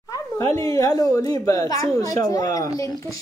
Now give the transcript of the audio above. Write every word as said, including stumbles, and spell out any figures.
Hallo. Halli, hallo, liebe Zuschauer.